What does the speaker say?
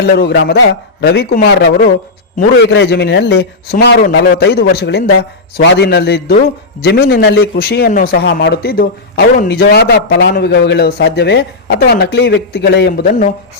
ಎಲ್ಲರೂ ಗ್ರಾಮದ ರವಿಕುಮಾರ್ ರವರು 3 ಎಕರೆ ಜಮೀನಿನಲ್ಲಿ ಸುಮಾರು 45 ವರ್ಷಗಳಿಂದ ಸ್ವಾಧೀನದಲ್ಲಿದ್ದು, ಜಮೀನಿನಲ್ಲಿ ಕೃಷಿಯನ್ನು ಸಹ ಮಾಡುತ್ತಿದ್ದು, ಅವರು ನಿಜವಾದ ಫಲಾನುಭವಿಗಳು ಸಾಧ್ಯವೇ ಅಥವಾ ನಕಲಿ ವ್ಯಕ್ತಿಗಳೇ ಎಂಬುದನ್ನು.